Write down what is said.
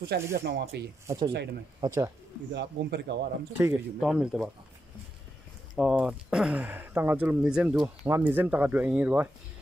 शौचालय भी अपना वहाँ पे ही है। अच्छा जी। साइड में। अच्छा। इधर आप घूम फिर के आओ आराम से। ठीक है, तो हम मिलते बाद। ད་ང་ཚོ་ལ་མིའུ་ཛི་ཡམ་འདུག་ང་མིའུ་ཛི་ཡམ་ལྟ་ག་འགྲོ་ཡིན་རེད་བ།